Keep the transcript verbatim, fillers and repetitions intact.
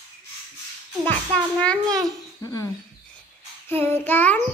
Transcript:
Nggak tanamnya. Mm-mm. Kan?